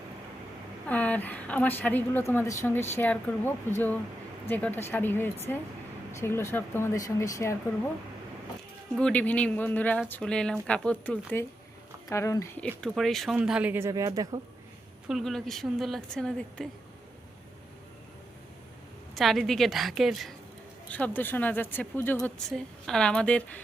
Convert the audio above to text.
আর আমার শাড়িগুলো তোমাদের সঙ্গে শেয়ার করব। পুজো যে কটা শাড়ি হয়েছে সেগুলো সব তোমাদের সঙ্গে শেয়ার করব। গুড ইভিনিং বন্ধুরা, চলে এলাম কাপড় তুলতে, কারণ একটু পরেই সন্ধ্যা লেগে যাবে। আর দেখো ফুলগুলো কি সুন্দর লাগছে না দেখতে। চারিদিকে ঢাকের শব্দ শোনা যাচ্ছে, পুজো হচ্ছে। আর আমাদের